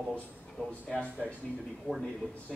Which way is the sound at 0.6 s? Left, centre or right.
Left.